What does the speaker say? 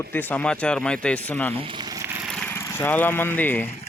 పూర్తి సమాచారం అయితే ఇస్తున్నాను. చాలామంది.